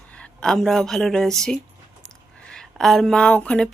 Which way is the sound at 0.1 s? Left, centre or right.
Centre.